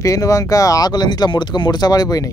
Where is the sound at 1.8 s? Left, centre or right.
Left.